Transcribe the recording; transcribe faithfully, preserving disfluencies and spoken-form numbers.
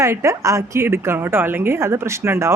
ആയിട്ട് ആക്കി എടുക്കണം കേട്ടോ, അല്ലെങ്കിൽ അത് പ്രശ്നം ഉണ്ടാവും.